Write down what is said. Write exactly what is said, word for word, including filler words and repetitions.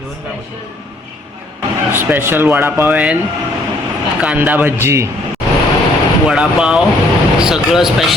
Special vada pav and कांदा भजी, वडापाव, सगळं special.